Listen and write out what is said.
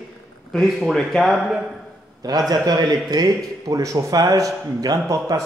Prise pour le câble, radiateur électrique pour le chauffage, une grande porte.